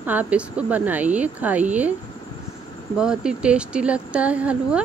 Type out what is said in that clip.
आप इसको बनाइए, खाइए, बहुत ही टेस्टी लगता है हलवा।